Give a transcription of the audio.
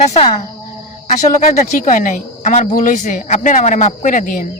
চাচা, আসলে কাজটা ঠিক হয় নাই, আমার ভুল হইছে, আপনারা আমারে মাফ করে দিয়েন।